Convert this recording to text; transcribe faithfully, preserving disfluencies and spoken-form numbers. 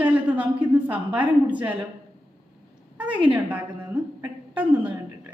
കാലത്ത് നമുക്കിന്ന് സംഭാരം കുടിച്ചാലോ? അതെങ്ങനെയാണ് ഉണ്ടാക്കുന്നതെന്ന് പെട്ടെന്നൊന്ന് കണ്ടിട്ട്.